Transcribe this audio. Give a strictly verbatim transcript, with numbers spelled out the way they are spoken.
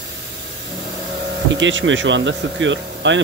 Geçmiyor şu anda, sıkıyor. Aynı.